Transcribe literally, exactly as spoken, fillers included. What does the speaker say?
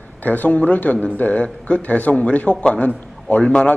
대속물을 드렸는데 그 대속물의 효과는 얼마나